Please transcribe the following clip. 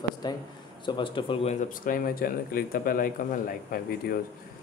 First time. So first of all, go and subscribe my channel, click the bell icon and like my videos.